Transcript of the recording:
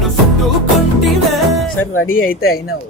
సరే, రెడీ అయితే అయినావు.